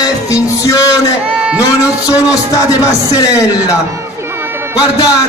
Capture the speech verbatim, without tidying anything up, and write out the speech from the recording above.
È finzione, noi non sono state passerella. Guardate.